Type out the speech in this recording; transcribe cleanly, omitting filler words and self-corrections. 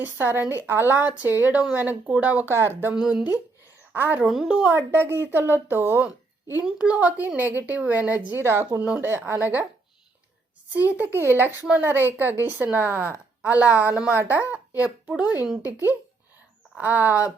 ఇస్తారండి. అలా చేయడం వెనక కూడా ఒక అర్థం ఉంది. ఆ రెండు అడ్డగీతలతో ఇంట్లోకి నెగిటివ్ ఎనర్జీ రాకుండా ఉండే, అనగా సీతకి లక్ష్మణ రేఖ గీసిన అలా అన్నమాట. ఎప్పుడు ఇంటికి.